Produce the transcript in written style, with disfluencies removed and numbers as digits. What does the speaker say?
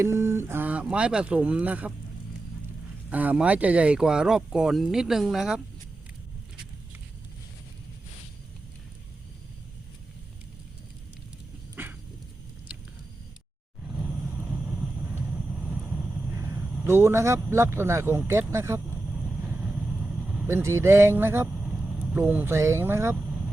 เป็นไม้ผสมนะครับ ไม้จะใหญ่กว่ารอบก่อนนิดนึงนะครับ ดูนะครับลักษณะของแก๊สนะครับ เป็นสีแดงนะครับ โปร่งแสงนะครับ